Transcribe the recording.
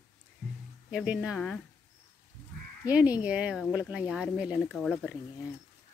எப்படின்னா, ஏன் நீங்கள் உங்களுக்கெல்லாம் யாருமே இல்லைன்னு கவலைப்படுறீங்க?